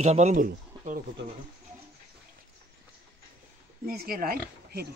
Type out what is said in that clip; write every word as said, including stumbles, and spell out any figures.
बरु। निस्केर है फेरि।